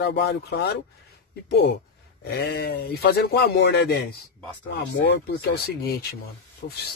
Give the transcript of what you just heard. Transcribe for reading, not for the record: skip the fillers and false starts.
Trabalho, claro. E, pô, e fazendo com amor, né, Denis? Bastante. Com amor, sempre, porque é o seguinte, mano.